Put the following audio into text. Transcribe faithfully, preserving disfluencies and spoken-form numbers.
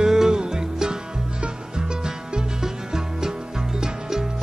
Week.